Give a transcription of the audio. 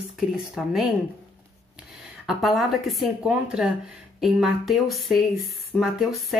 Cristo. Amém? A palavra que se encontra em Mateus 6, Mateus